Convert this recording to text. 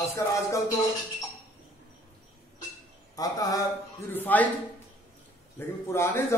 आजकल तो आता है प्यूरिफाइड, लेकिन पुराने।